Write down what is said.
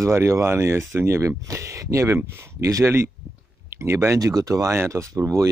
Zwariowany jestem, nie wiem. Nie wiem, jeżeli nie będzie gotowania, to spróbuję.